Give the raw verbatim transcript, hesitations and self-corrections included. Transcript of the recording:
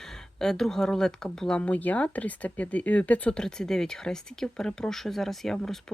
Друга рулетка була моя, триста п'ятсот тридцять дев'ять хрестиків, перепрошую, зараз я вам розповім.